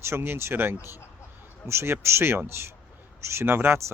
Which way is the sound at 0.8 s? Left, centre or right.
Left.